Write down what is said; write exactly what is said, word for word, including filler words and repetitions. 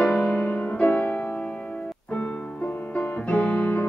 (no speech)